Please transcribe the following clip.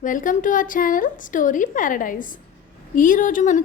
Welcome to our channel Story Paradise. ఈరోజు మన